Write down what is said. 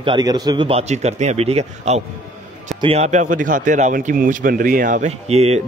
कारीगर, उससे भी बातचीत करते हैं अभी, ठीक है, आओ। तो यहाँ पे आपको दिखाते हैं रावण की मूंछ बन रही है यहाँ पे, ये।